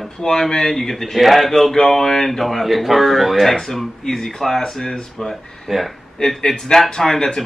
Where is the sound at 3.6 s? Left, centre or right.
Centre.